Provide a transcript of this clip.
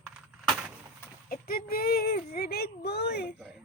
Ito din, the big boy.